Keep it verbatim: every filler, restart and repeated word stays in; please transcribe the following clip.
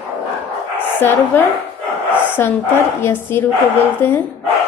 सर्व शंकर या शिव को बोलते हैं।